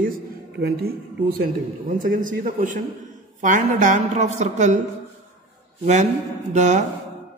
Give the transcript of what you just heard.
Is 22 centimeter. Once again, see the question. Find the diameter of circle when the